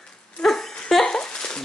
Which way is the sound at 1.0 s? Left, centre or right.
Centre.